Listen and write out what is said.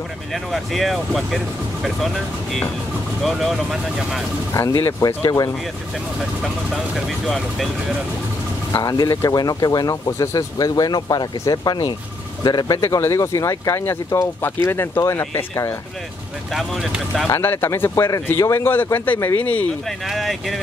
Emiliano García o cualquier persona y luego, luego lo mandan llamar. Ándile pues, qué bueno. Los días que estamos dando servicio al Hotel Riviera Luz. Ándile, qué bueno, qué bueno. Pues eso es bueno para que sepan y de repente, como les digo, si no hay cañas y todo, aquí venden todo en la pesca, ¿verdad? Les rentamos, les prestamos. Ándale, también se puede rentar. Si yo vengo de cuenta y me vine y... No trae nada y quiere